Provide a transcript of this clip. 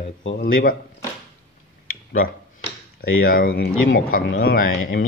Của clip á. Rồi thì với một phần nữa là em.